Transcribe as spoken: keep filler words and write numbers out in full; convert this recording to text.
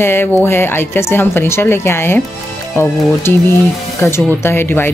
है वो है आइकिया से हम फर्नीचर लेके आए हैं और वो टीवी का जो होता है डिवाइड।